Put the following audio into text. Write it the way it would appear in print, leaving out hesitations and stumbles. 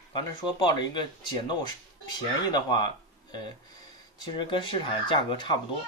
反正说抱着一个捡漏便宜的话，其实跟市场价格差不多。